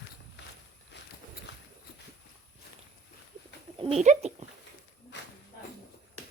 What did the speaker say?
വീടെത്തി.